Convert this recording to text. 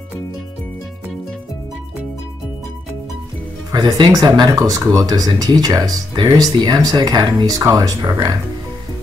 For the things that medical school doesn't teach us, there is the AMSA Academy Scholars Program.